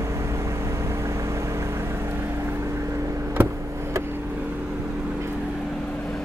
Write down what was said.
(no speech)